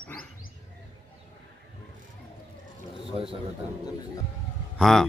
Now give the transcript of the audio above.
हाँ।